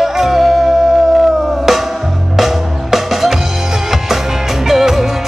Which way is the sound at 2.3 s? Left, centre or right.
Centre.